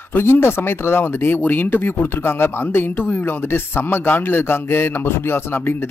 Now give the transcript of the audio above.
So இந்த சமயத்தில் தான் வந்துட்டு ஒரு இன்டர்வியூ கொடுத்துருக்காங்க. அந்த இன்டர்வியூவில் வந்துட்டு செம்ம காண்டில் இருக்காங்க நம்ம ஸ்ருதிஹாசன் அப்படின்றது.